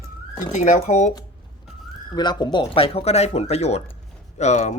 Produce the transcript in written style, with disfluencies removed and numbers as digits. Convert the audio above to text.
จริงๆแล้วเขา เวลาผมบอกไปเขาก็ได้ผลประโยชน์